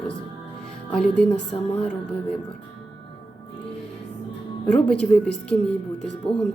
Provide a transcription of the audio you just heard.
А людина сама робить вибор. Робить вибір, з ким їй бути, з Богом.